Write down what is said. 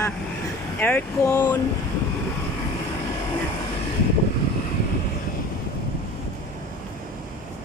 Aircon.